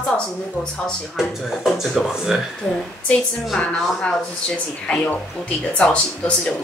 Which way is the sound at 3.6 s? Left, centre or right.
Centre.